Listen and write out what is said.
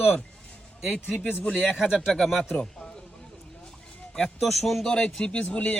এই থ্রি পিসগুলি 1000 টাকা মাত্র। এত সুন্দর এই থ্রি পিসগুলি।